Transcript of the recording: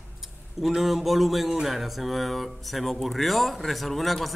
Un volumen, un área. Se me ocurrió resolver una cosa.